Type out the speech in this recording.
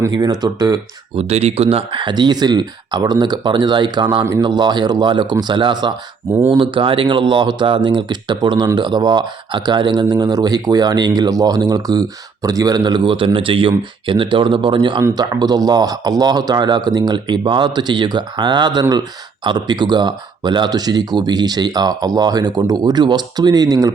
അൻഹുവിനെ തൊട്ട് ഉദ്ധരിക്കുന്ന ഹദീസിൽ അവിടുന്ന് പറഞ്ഞതായി കാണാം, ഇന്നല്ലാഹി യർളാലക്കും സലാസ, മൂന്ന് കാര്യങ്ങൾ അള്ളാഹു തആല നിങ്ങൾക്ക് ഇഷ്ടപ്പെടുന്നുണ്ട്. അഥവാ ആ കാര്യങ്ങൾ നിങ്ങൾ നിർവഹിക്കുകയാണെങ്കിൽ അള്ളാഹു നിങ്ങൾക്ക് പ്രതിഫലം നൽകുക തന്നെ ചെയ്യും. എന്നിട്ട് അവിടുന്ന് പറഞ്ഞു, അൻ തഅബുദല്ലാഹ്, അള്ളാഹു തആലാക്ക് നിങ്ങൾ ഇബാദത്ത് ചെയ്യുക, ആരാധനകൾ അർപ്പിക്കുക. വലാ തുശ്രികൂ ബിഹി ശൈഅ, അള്ളാഹുവിനെ കൊണ്ട് ഒരു വസ്തുവിനെയും നിങ്ങൾ